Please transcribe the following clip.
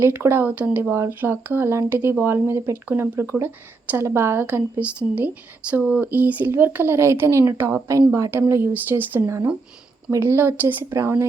కూడా అవుతుంది wall clock. అలాంటిది వాల్ మీద పెట్టుకున్నప్పుడు కూడా చాలా బాగా కనిపిస్తుంది. సో ఈ సిల్వర్ కలర్ అయితే నేను టాప్ అండ్ బాటంలో యూస్ చేస్తున్నాను. మిడిల్లో వచ్చేసి బ్రౌన్.